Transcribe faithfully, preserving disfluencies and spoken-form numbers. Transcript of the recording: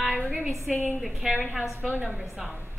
Hi, we're gonna be singing the Karen House phone number song.